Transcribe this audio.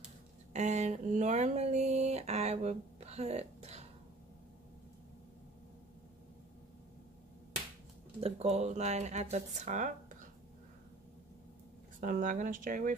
And normally I would put the gold line at the top, so I'm not gonna stray away.